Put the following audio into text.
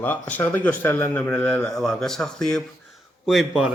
Aşağıda göstərilən nömrələrlə əlaqə saxlayıb bu ev barədə.